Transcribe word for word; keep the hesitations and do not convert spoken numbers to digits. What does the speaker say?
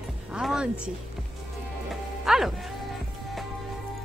Avanti. Allora.